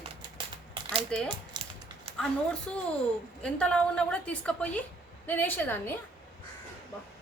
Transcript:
అయితే ఆ నోట్సు ఎంత లావు ఉన్నా కూడా తీసుకుపోయి నేను వేసేదాన్ని.